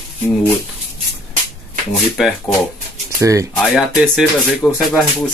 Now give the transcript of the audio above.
Um outro. Um Hipercor. Sei. Aí a terceira vez que eu sempre.